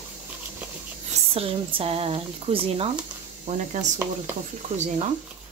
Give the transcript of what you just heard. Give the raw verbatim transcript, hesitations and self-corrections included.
في السرجم تاع الكوزينة، وأنا كنصور لكم في الكوزينة.